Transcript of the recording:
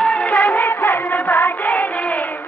छन छन बाजे रे।